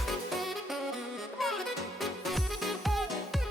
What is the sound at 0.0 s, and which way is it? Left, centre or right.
Music, centre.